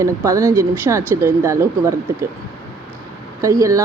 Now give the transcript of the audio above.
எனக்கு 15 நிமிஷம் ஆச்சு இந்த அளவுக்கு வர்றதுக்கு. கையெல்லாம்.